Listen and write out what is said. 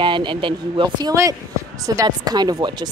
And then he will feel it. So that's kind of what just